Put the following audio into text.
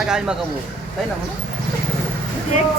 গায়ে মাখাবো, তাই না? বলো?